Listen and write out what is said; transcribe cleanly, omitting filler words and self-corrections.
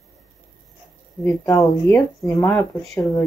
Вітал Єт знімає почервоніння.